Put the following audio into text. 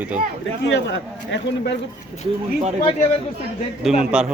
তো। কি আবার এখনই বের 2 মণ পার। 2 মণ পার।